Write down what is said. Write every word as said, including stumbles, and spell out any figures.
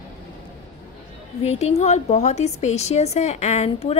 Waiting hall बहुत ही spacious है and पूरा।